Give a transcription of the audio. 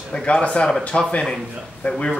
That got us out of a tough inning that we were.